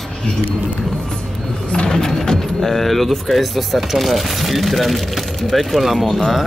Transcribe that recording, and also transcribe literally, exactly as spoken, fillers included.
E, lodówka jest dostarczona z filtrem Beko Lamona.